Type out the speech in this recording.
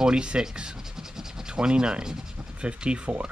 46, 29, 54.